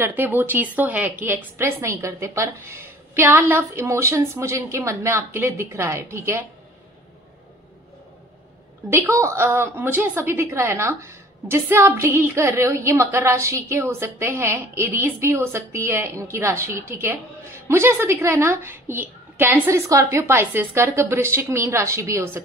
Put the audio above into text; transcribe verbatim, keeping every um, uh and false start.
करते, वो चीज तो है कि एक्सप्रेस नहीं करते, पर प्यार, लव, इमोशंस मुझे इनके मन में आपके लिए दिख रहा है, ठीक है। देखो आ, मुझे ऐसा भी दिख रहा है ना, जिससे आप डील कर रहे हो ये मकर राशि के हो सकते हैं, एरीज भी हो सकती है इनकी राशि, ठीक है। मुझे ऐसा दिख रहा है ना, कैंसर, स्कॉर्पियो, पाइसेस, कर्क, वृश्चिक, मीन राशि भी हो सकती।